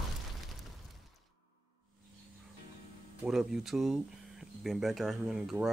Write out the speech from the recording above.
What up, YouTube? Been back out here in the garage.